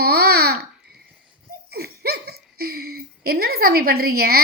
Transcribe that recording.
என்னென்ன சாமி பண்றீங்க?